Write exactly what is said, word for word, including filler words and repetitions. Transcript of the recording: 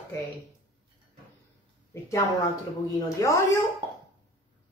Ok, mettiamo un altro pochino di olio.